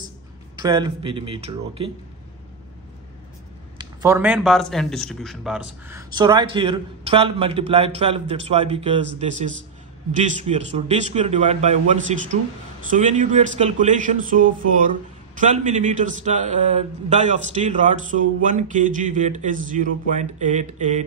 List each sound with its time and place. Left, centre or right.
0.6 s a man's voice: centre
3.7 s a man's voice: centre